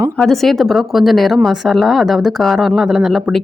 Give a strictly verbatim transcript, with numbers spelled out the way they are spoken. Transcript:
அது சேர்த்த பிறகு கொஞ்சம் நேரம் மசாலா, அதாவது காரம் எல்லாம் அதில் நல்லா பிடிக்கும்.